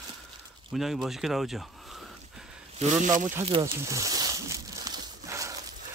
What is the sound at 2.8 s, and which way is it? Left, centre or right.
Speech, right.